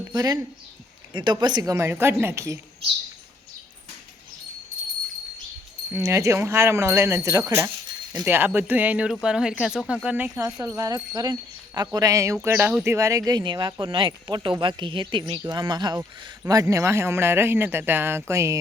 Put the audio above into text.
ભરે ને તો પછી ગમાડ્યું કાઢી નાખીએ. ને હજી હું હારમણો લઈને જ રખડા. તે આ બધું અહીંનું રૂપાનું હરખા ચોખા કરી નાખ્યા, અસલ વારક કરે ને. આ કોરા અહીંયા ઉકેડા સુધી વારે ગઈ ને આકોરનો એક પટો બાકી હેતી. મેં કીધું આમાં હાવ વાઢને વાહે હમણાં રહી નતા ત્યાં કંઈ.